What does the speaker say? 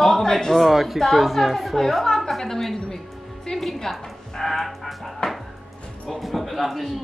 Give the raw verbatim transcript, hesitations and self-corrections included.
Vamos comer. Oh, que coisinha fofa. Eu amo café da manhã de domingo. Sem brincar. Vou comer um pedaço desse.